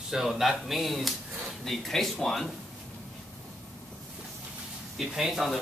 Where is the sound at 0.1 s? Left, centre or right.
Centre.